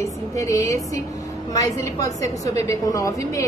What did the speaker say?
Esse interesse, mas ele pode ser com o seu bebê com 9